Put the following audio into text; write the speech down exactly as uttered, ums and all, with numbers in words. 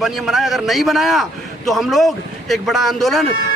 नियम बनाया। अगर नहीं बनाया तो हम लोग एक बड़ा आंदोलन।